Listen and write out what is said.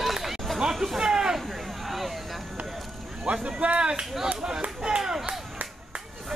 Lock him down! Watch the pass. Lock him down!